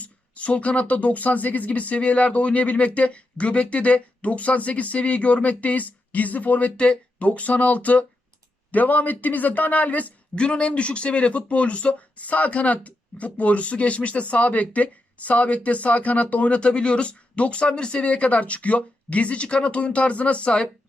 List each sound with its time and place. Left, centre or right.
0.0 s speech: left
10.3 s speech: left